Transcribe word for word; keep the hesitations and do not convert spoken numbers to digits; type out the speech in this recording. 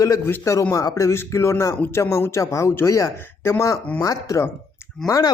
અલગ વિસ્તારોમાં આપણે વીસ કિલોના ઊંચામાં ઊંચા ભાવ જોયા, તેમાં માત્ર માણા.